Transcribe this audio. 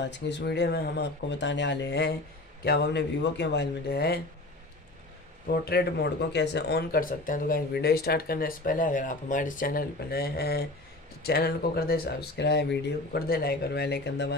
आज की इस वीडियो में हम आपको बताने वाले हैं कि आप अपने वीवो के मोबाइल में जो है पोर्ट्रेट मोड को कैसे ऑन कर सकते हैं। तो guys video start करने से पहले अगर आप हमारे चैनल पर नए हैं तो चैनल को कर दे सब्सक्राइब, वीडियो को कर दे लाइक और बेल आइकन दबा।